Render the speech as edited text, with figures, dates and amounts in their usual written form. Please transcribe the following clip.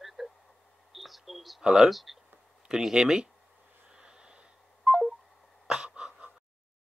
Hello? Can you hear me?